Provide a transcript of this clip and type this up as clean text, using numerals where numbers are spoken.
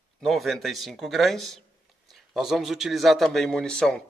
95 grains. Nós vamos utilizar também munição.